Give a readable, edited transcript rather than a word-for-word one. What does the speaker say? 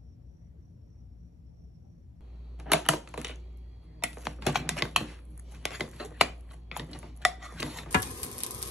(no speech)